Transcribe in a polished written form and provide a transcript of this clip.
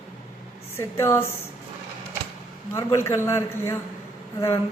செட்டாஸ் marble கல்லாம் இருக்கு இல்லையா, அதை வந்து.